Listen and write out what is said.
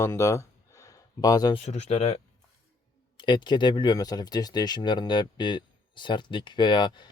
Anda bazen sürüşlere etki edebiliyor. Mesela vites değişimlerinde bir sertlik veya